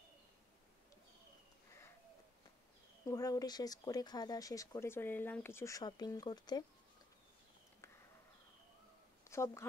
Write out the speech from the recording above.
ঘোরাঘুরি শেষ করে, খাওয়া দাওয়া শেষ করে চলে এলাম কিছু শপিং করতে। সব।